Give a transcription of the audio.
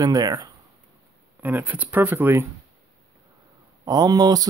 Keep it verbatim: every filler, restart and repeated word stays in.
In there. And it fits perfectly, almost.